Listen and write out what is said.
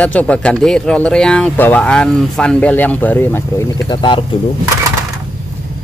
Kita coba ganti roller yang bawaan fanbelt yang baru ya Mas Bro. Ini kita taruh dulu.